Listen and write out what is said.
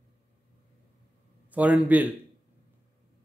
Foreign bill.